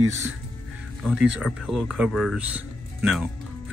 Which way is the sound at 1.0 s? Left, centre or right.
Centre.